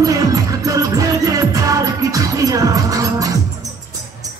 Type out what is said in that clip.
लिख कर भेजे प्यार की चिट्ठियाँ।